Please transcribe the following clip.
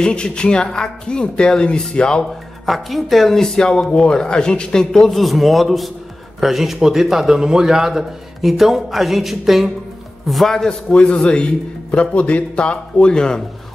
A gente tinha aqui em tela inicial, aqui em tela inicial agora a gente tem todos os modos para a gente poder estar dando uma olhada. Então a gente tem várias coisas aí para poder estar olhando.